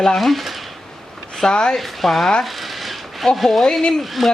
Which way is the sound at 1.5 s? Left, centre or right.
Left.